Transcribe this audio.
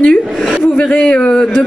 Vous verrez de